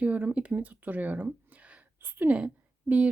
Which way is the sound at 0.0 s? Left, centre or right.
Right.